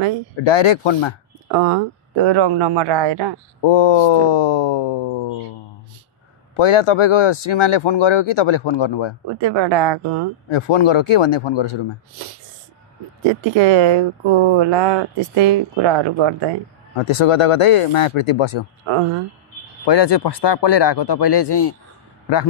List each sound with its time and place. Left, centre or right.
0.5 s speech: left
1.5 s speech: right
3.6 s speech: left
6.5 s speech: left
9.4 s speech: right
10.5 s speech: left
13.3 s speech: right
17.0 s speech: left
18.9 s speech: right
19.9 s speech: left